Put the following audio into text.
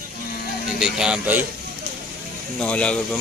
ये देखिए आप भाई, 9 लाख रुपए।